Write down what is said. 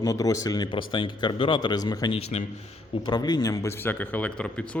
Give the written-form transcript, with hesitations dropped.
Однодросільні простенькі карбюратори з механічним управлінням, без всяких електропідсосів.